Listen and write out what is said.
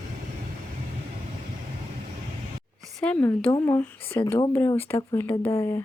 Все, ми вдома, все добре, ось так виглядає.